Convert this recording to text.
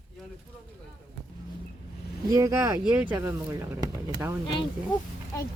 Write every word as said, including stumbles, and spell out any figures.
얘가 얘를 잡아먹으려고 그런 거야. 이제 나온다 이제. 꼭, 아니.